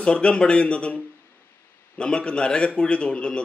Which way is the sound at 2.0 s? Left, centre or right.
Centre.